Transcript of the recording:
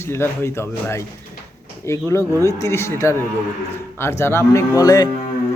Litre হইতে হবে ভাই। এগুলো গরুই 30 লিটারের গরু। আর যারা আপনি বলে।